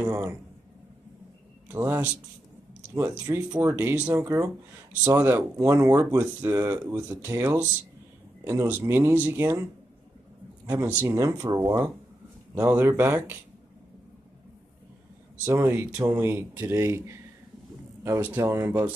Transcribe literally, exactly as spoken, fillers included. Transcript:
On? The last, what, three, four days now, girl? Saw that one orb with the, with the tails and those minis again. Haven't seen them for a while. Now they're back. Somebody told me today, I was telling them about